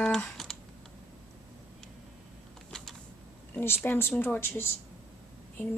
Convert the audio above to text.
Let me spam some torches. Need to